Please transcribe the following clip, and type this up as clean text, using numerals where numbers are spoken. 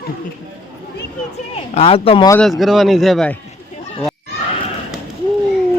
આજ તો મોજ જ કરવાની છે ભાઈ.